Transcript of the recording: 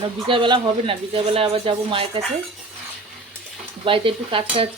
বিকালবেলা হবে না, বিকালবেলা আবার যাবো মায়ের কাছে, বাড়িতে একটু কাজ